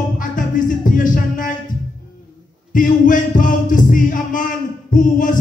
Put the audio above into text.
Up at a visitation night. He went out to see a man who was